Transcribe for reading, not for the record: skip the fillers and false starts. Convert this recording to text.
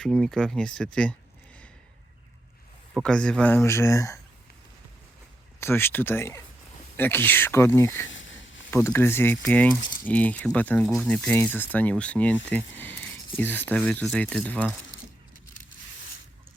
Filmikach niestety pokazywałem, że coś tutaj, jakiś szkodnik podgryzł jej pień i chyba ten główny pień zostanie usunięty i zostawię tutaj te dwa.